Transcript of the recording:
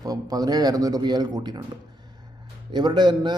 അപ്പം 17,600 റിയാൽ കൂട്ടിയിട്ടുണ്ട്. ഇവരുടെ തന്നെ.